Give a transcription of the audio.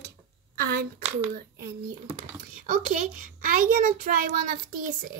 I'm cooler than you. Okay, I'm gonna try one of these.